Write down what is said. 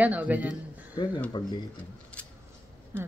Yan o, ganyan. Pwede naman pagdikitan.